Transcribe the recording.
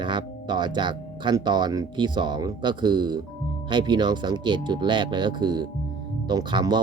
นะครับ ต่อจากขั้นตอนที่ 2 ก็คือให้พี่น้องสังเกตจุดแรกเลยก็คือ ตรงคำว่า